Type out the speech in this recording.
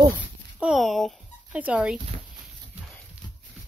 Oh, I'm sorry.